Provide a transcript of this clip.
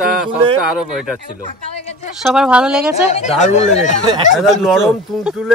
সসটা আরো বেটার ছিল। সবার ভালো লেগেছে? দারুণ লেগেছে, একদম নরম তুলতুলে।